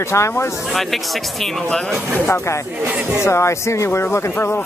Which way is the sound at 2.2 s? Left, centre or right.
Left.